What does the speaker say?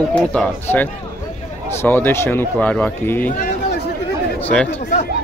O contato, certo? Só deixando claro aqui, certo?